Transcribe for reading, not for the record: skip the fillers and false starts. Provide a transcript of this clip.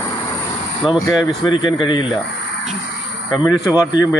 നമുക്ക് വിസ്മരിക്കാൻ കഴിയില്ല. കമ്മ്യൂണിസ്റ്റ് പാർട്ടിയും.